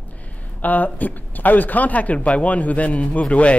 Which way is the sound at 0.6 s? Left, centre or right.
Left.